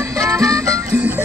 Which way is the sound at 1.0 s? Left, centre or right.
Right.